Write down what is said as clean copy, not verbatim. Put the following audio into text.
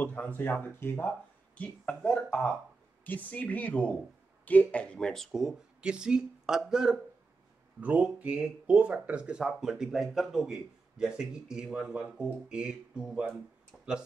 ध्यान से याद रखिएगा कि अगर आप किसी भी रो के एलिमेंट्स को किसी अदर रो के कोफैक्टर्स के साथ मल्टीप्लाई कर दोगे, जैसे कि a11 को a21 plus